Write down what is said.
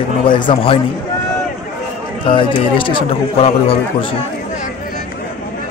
কোনোবার exam হয়নি, তাই যে রেজিস্ট্রেশনটা খুব কড়াকড়িভাবে করছে।